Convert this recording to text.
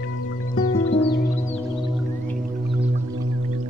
(no speech)